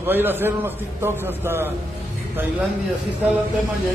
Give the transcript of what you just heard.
Va a ir a hacer unos TikToks hasta Tailandia. Así está el tema.